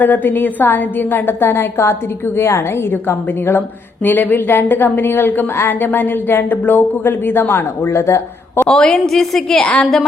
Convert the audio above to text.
വാതകത്തിന്റെ സാന്നിധ്യം കണ്ടെത്താനായി കാത്തിരിക്കുകയാണ് ഇരു കമ്പനികളും. നിലവിൽ രണ്ട് കമ്പനികൾക്കും ആൻഡമാനിൽ രണ്ട് ബ്ലോക്കുകൾ വീതമാണ് ഉള്ളത്. ONGCക്ക് ആൻഡമാൻ.